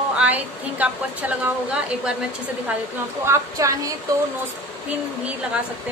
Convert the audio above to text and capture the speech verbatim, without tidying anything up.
I think आपको अच्छा लगा होगा। एक बार मैं अच्छे से दिखा देती हूँ आपको। आप चाहें तो नोज पिन भी लगा सकते हैं।